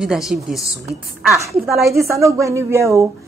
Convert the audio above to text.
Leadership dey sweet. Ah, if na like this, I no go anywhere o.